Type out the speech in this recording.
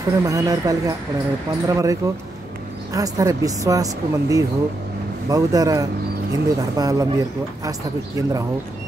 महानगरपालिका वडा नम्बर 15 मा रहेको आस्था र विश्वासको मन्दिर हो। बौद्ध र हिन्दू धर्मावलम्बीहरूको आस्थाको केन्द्र हो।